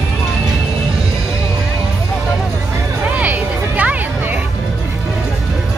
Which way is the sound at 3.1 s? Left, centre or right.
Centre.